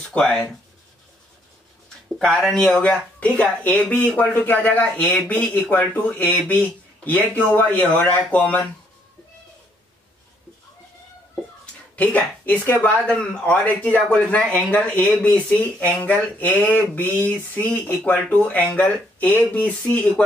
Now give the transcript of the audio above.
Square, कारण ये हो गया, ठीक है। A B equal to क्या हो जाएगा, A B equal to A B, ये क्यों हुआ, ये हो रहा है कॉमन, ठीक है। इसके बाद और एक चीज आपको लिखना है, angle A B C, angle A B C equal to angle A B C equal।